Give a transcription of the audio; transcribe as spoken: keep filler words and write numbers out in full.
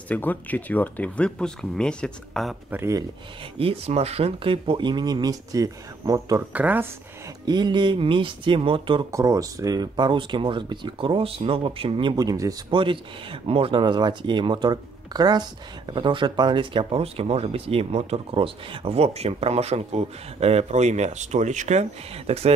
Год, четвертый выпуск, месяц апрель. И с машинкой по имени Мисти Моторкрас или Мисти Моторкросс. По-русски может быть и кросс, но в общем не будем здесь спорить. Можно назвать и Моторкрас, потому что это по-английски, а по-русски может быть и Моторкросс. В общем, про машинку, э, про имя Столечко, так сказать.